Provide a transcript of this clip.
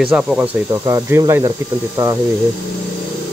Brezza pawh kan sawi tawh kha, Dreamliner kit an ti ta hemi hi.